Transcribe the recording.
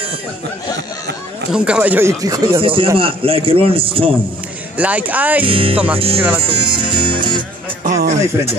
Un caballo hípico. Este se llama Like a Rolling Stone. Like, ay, toma, graba tú. Cara diferente.